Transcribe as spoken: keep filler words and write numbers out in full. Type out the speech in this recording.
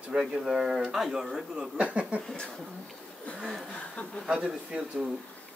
Regular. Ah, you're a regular group. How did it feel to?